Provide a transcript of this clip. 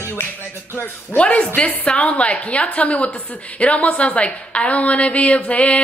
What does this sound like? Can y'all tell me what this is? It almost sounds like I don't wanna be a player.